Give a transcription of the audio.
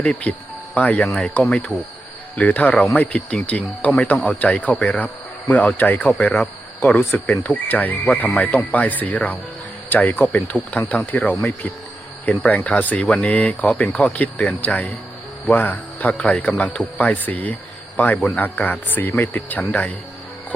ได้ผิด ป้ายยังไงก็ไม่ถูก หรือถ้าเราไม่ผิดจริง ๆ ก็ไม่ต้องเอาใจเข้าไปรับ เมื่อเอาใจเข้าไปรับ ก็รู้สึกเป็นทุกข์ใจว่าทำไมต้องป้ายสีเรา ใจก็เป็นทุกข์ทั้งๆที่เราไม่ผิด เห็นแปรงทาสีวันนี้ขอเป็นข้อคิดเตือนใจ ว่าถ้าใครกำลังถูกป้ายสี ป้ายบนอากาศสีไม่ติดชั้นใด